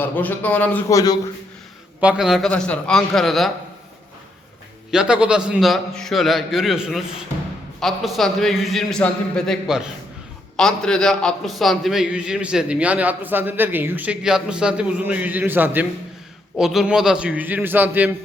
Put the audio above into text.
Boşaltma vanamızı koyduk. Bakın arkadaşlar, Ankara'da yatak odasında şöyle görüyorsunuz. 60 santime 120 santim petek var. Antrede 60 santime 120 santim. Yani 60 santim derken yüksekliği 60 santim, uzunluğu 120 santim. Oturma odası 120 santim.